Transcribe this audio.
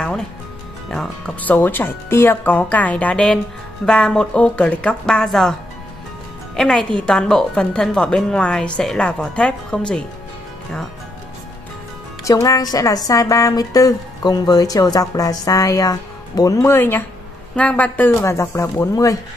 Này. Đó, cọc số trải tia có cài đá đen và một ô cửa lịch góc 3 giờ. Em này thì toàn bộ phần thân vỏ bên ngoài sẽ là vỏ thép không rỉ. Đó. Chiều ngang sẽ là size 34 cùng với chiều dọc là size 40 nha. Ngang 34 và dọc là 40.